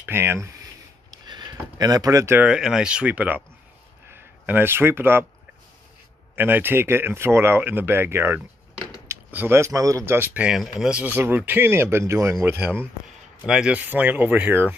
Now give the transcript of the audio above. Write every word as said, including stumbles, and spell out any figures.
Pan, and I put it there and I sweep it up. And I sweep it up and I take it and throw it out in the backyard. So that's my little dustpan, and this is the routine I've been doing with him. And I just fling it over here.